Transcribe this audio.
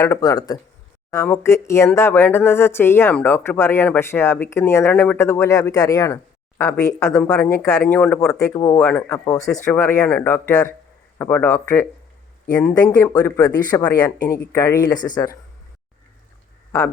തയ്യാറെടുപ്പ് നടത്ത്, നമുക്ക് എന്താ വേണ്ടുന്നത് ചെയ്യാം, ഡോക്ടർ പറയാണ്. പക്ഷേ അബിക്ക് നിയന്ത്രണം വിട്ടതുപോലെ അബിക്ക് അറിയാണ്. അബി അതും പറഞ്ഞ് കരഞ്ഞുകൊണ്ട് പുറത്തേക്ക് പോവുകയാണ്. അപ്പോൾ സിസ്റ്റർ പറയാണ്, ഡോക്ടർ. അപ്പോൾ ഡോക്ടർ, എന്തെങ്കിലും ഒരു പ്രതീക്ഷ പറയാൻ എനിക്ക് കഴിയില്ല സിസ്റ്റർ.